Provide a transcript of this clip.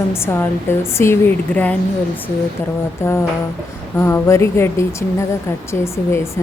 Salt, seaweed granules, తర్వాత వరిగడ్డి చిన్నగా కట్ చేసి వేసాను.